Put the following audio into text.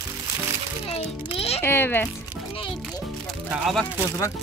Neydi? Evet. Neydi? Ha, al bak çikolata bak.